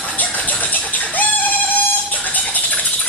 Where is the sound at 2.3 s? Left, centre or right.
Left.